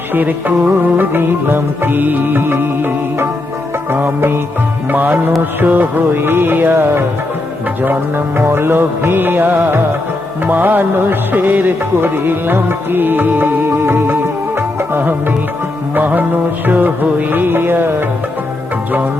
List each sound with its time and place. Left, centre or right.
0.1 s music: right
8.4 s music: right